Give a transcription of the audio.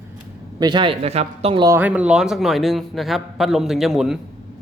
ไม่ใช่นะครับ ต้องรอให้มันร้อนสักหน่อยนึงนะครับ พัดลมถึงจะหมุน